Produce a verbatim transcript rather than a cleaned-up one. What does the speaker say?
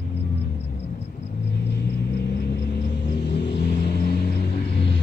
(no speech)